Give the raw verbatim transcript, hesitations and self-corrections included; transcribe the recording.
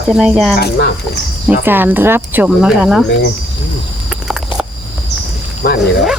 จารณญาณ การมาก ในการรับชมนะคะเนาะ หนึ่งมานี่แล้ว